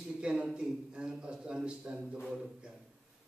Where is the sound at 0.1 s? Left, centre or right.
Centre.